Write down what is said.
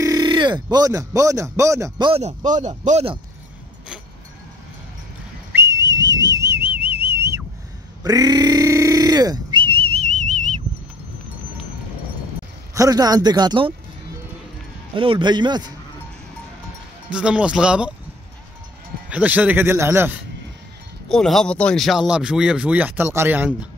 بونا بونا بونا بونا بونا بونا. خرجنا عند ديكاتلون أنا والبهيمات، دزنا من وسط الغابة حدا الشركة ديال الأعلاف، ونهبطوا ان شاء الله بشوية بشوية حتى القرية عندنا.